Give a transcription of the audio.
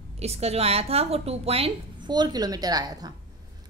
इसका जो आया था वो 2.4 किलोमीटर आया था।